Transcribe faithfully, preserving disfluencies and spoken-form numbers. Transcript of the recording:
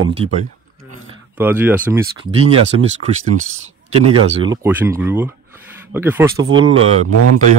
কমতি পায়। তো আজি Assamese, being a Assamese Christians, কেনেকৈ আছে অলপ কুৱেশ্যন কৰিব। Okay, first of all, Mohan Tai.